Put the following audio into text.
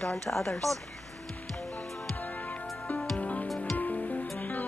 On to others.